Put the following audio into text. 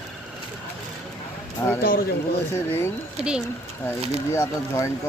আর এগুলো হচ্ছে ring. Ring. হ্যাঁ, এটি দিয়ে আপনার জয়েন্ট।